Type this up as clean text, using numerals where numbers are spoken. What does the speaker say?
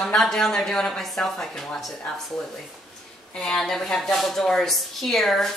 I'm not down there doing it myself, I can watch it, absolutely. And then we have double doors here.